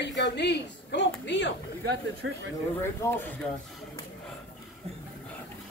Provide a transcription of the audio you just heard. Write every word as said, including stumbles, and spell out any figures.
You go, knees. Come on, knee him. You got the trick right there. No overhead tosses, guys.